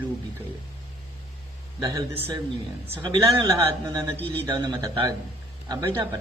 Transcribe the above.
Lubi kayo. Dahil deserve niyo yan. Sa kabila ng lahat, nananatili daw na matatag. Abay dapat.